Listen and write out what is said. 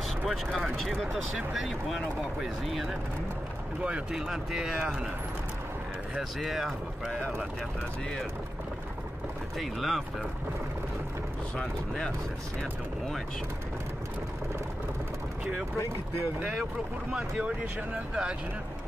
Gosto de carro antigo, eu tô sempre garimpando alguma coisinha, né? Igual eu tenho lanterna, reserva para ela, lanterna traseira. Tem lâmpada dos anos, né, 60, um monte. Que eu Tem que ter, né? É, eu procuro manter a originalidade, né?